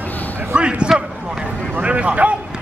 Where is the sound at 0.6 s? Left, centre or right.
Right.